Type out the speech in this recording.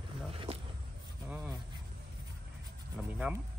Đó. Là bị nấm.